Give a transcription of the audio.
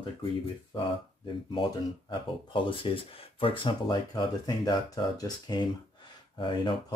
Agree with the modern Apple policies. For example, like the thing that just came, you know,